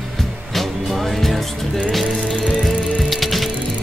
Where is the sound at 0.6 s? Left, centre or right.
Centre.